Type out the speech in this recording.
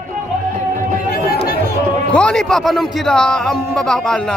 Koni papa num tiida mbabax ɓaal na.